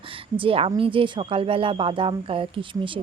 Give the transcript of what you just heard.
যে আমি যে সকালবেলা বাদাম, কিশমিশ।